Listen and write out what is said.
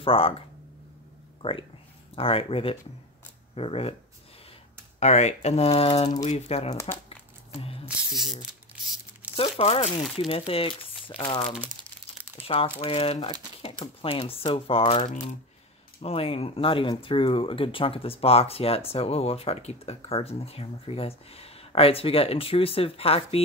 Frog. Great. All right, rivet. Rivet, rivet. All right, and then we've got another pack. Let's see here. So far, I mean, two mythics, Shockland. I can't complain so far. I mean, I'm only not even through a good chunk of this box yet, so we'll try to keep the cards in the camera for you guys. All right, so we got Intrusive Pack B.